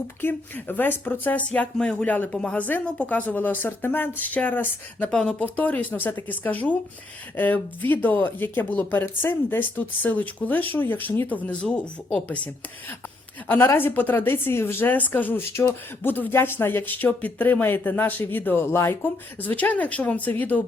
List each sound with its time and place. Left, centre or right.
0.2 s speech: left
13.7 s speech: left